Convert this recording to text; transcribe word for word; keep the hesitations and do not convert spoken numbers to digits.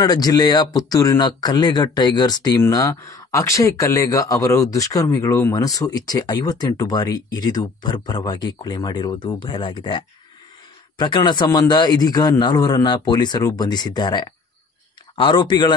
ಕನ್ನಡ ಜಿಲ್ಲೆಯ ಪುತ್ತೂರಿನ ಕಲ್ಲೇಗ ಟೈಗರ್ಸ್ ಟೀಮ್ನ ಅಕ್ಷಯ್ ಕಲ್ಲೇಗ ಅವರು ದುಷ್ಕರ್ಮಿಗಳು ಮನಸ್ಸು ಇಚ್ಛೆ ಐವತ್ತೆಂಟು ಬಾರಿ ಇರಿದು ಬರ್ಬರವಾಗಿ ಕೊಲೆ ಮಾಡಿರುವುದು ಬಯಲಾಗಿದೆ. ಪ್ರಕರಣ ಸಂಬಂಧ ಇದೀಗ ನಾಲ್ವರನ್ನ ಪೊಲೀಸರು ಬಂಧಿಸಿದ್ದಾರೆ. ಆರೋಪಿಗಳ.